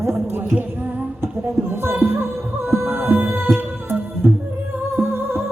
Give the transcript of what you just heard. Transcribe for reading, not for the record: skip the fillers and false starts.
ให้มันกินสิ จะได้อยู่เฉย มากเลย